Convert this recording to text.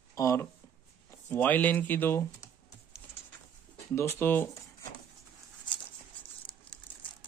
और वाई लेन की 2। दोस्तों।